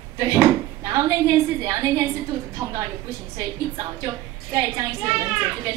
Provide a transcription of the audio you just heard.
对，然后那天是怎样？那天是肚子痛到一个不行，所以一早就在江医师的门诊这边。